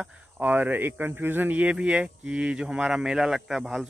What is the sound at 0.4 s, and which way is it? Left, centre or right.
Speech, right.